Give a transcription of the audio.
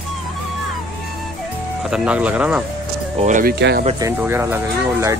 खतरनाक लग रहा ना। और अभी क्या है, यहाँ पर टेंट वगैरह लगा है और लाइट।